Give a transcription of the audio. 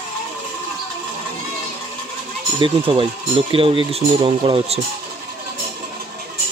দেখুন সবাই, লক্ষ্মী ঠাকুরকে কি সুন্দর রং করা হচ্ছে।